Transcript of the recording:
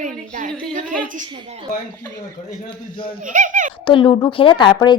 তো লুডো খেলে তারপরে।